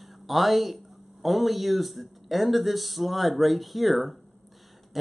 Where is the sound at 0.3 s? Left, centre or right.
Centre.